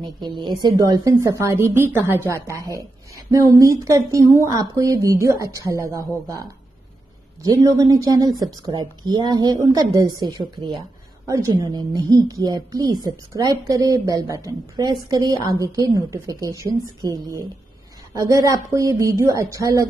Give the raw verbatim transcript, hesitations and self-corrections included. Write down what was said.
के लिए। इसे डॉल्फिन सफारी भी कहा जाता है। मैं उम्मीद करती हूँ आपको ये वीडियो अच्छा लगा होगा। जिन लोगों ने चैनल सब्सक्राइब किया है उनका दिल से शुक्रिया, और जिन्होंने नहीं किया है प्लीज सब्सक्राइब करें, bell button press करें आगे के नोटिफिकेशंस के लिए। अगर आपको ये वीडियो अच्छा लगा।